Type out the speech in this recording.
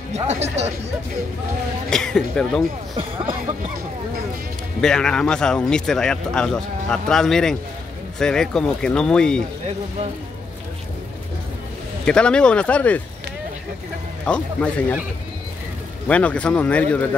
Perdón. Vean nada más a don Mister allá atrás, miren. Se ve como que no muy... ¿Qué tal, amigo? Buenas tardes. Oh, no hay señal. Bueno, que son los nervios, ¿verdad?